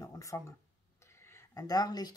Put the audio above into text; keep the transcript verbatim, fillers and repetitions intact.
Ontvangen. En daar ligt.